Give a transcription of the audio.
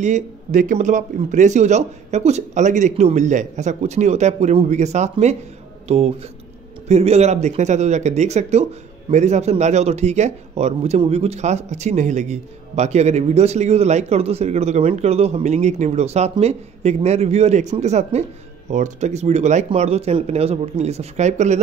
लिए देख के मतलब आप इम्प्रेस ही हो जाओ या कुछ अलग ही देखने को मिल जाए, ऐसा कुछ नहीं होता है पूरे मूवी के साथ में। तो फिर भी अगर आप देखना चाहते हो जाके देख सकते हो, मेरे हिसाब से ना जाओ तो ठीक है। और मुझे मूवी कुछ खास अच्छी नहीं लगी। बाकी अगर ये वीडियो अच्छी लगी हो तो लाइक कर दो, शेयर कर दो, कमेंट कर दो। हम मिलेंगे एक नए वीडियो साथ में, एक नए रिव्यू और रिएक्शन के साथ में। और तब तक इस वीडियो को लाइक मार दो, चैनल पर नया सपोर्ट करने के लिए सब्सक्राइब कर लेना।